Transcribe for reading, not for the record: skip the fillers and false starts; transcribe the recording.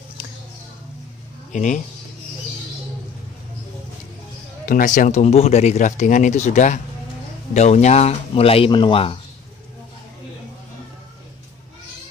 Ini tunas yang tumbuh dari graftingan itu sudah daunnya mulai menua.